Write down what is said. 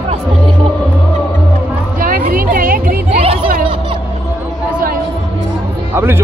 Green થાય, green થાય. કશું આવ્યું, કશું આવ્યું. આ પેલી.